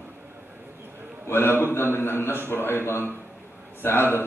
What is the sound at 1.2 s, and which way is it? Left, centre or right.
A man's voice, left.